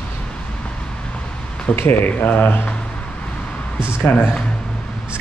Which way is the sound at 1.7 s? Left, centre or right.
Left.